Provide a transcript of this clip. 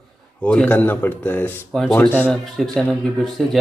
Whole करना पड़ता है। 0.6 mm, 6 mm की बिट से।